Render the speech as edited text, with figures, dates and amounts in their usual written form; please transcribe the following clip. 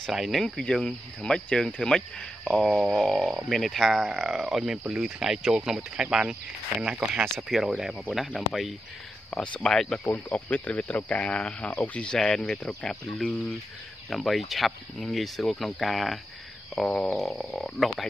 ស្រ័យហ្នឹងគឺយើងធ្វើម៉េច យើងធ្វើម៉េច មានន័យថាឲ្យមានពន្លឺថ្ងៃចូលក្នុងមួយថ្ងៃបានយ៉ាងណាក៏50%ដែរបងប្អូនណា ដើម្បីស្បែកបើកូនក្អុកវាត្រូវការអុកស៊ីហ្សែន វាត្រូវការពន្លឺដើម្បីឆាប់ងាយស្រួលក្នុងការដុះដៃ។